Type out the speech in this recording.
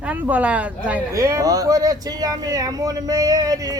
বলা যায় না। প্রেম করেছি আমি এমন মেয়েরই।